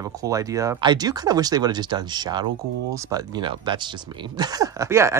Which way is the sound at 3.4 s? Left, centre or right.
Right.